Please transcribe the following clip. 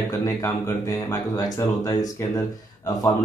करने का काम करते हैं। माइक्रोसॉफ्ट एक्सेल होता है जिसके अंदर फार्मूला।